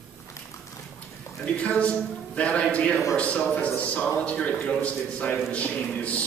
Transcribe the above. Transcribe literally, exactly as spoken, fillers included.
And because that idea of ourself as a solitary ghost inside a machine is